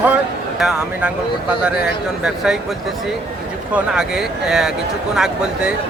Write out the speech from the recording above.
হয়। আমি নাঙ্গলকোট বাজারে একজন ব্যবসায়িক বলতেছি। কিছুক্ষণ আগ বলতে।